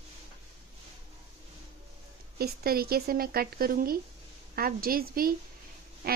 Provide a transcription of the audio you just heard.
इस तरीके से मैं कट करूँगी। आप जिस भी